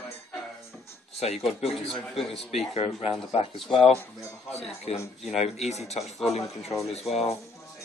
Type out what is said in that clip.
So you've got a built-in speaker around the back as well, so you can, you know, easy touch volume control as well.